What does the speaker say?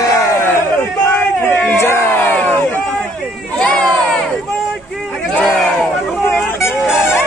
जय।